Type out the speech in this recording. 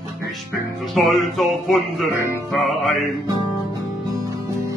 Ich bin so stolz auf unseren Verein.